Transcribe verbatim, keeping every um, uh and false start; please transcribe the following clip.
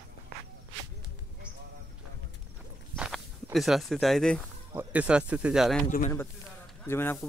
इस रास्ते से आए थे और इस रास्ते से जा रहे हैं, जो मैंने बत, जो मैंने आपको।